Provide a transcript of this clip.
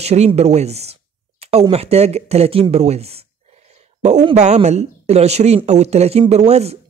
20 برواز أو محتاج 30 برواز. بقوم بعمل ال 20 أو ال 30 برواز.